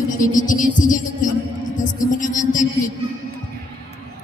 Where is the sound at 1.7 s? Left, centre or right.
Left.